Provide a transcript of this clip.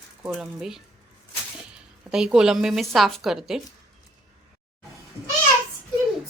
कोलंबी. आता ही कोलंबी मी साफ करते.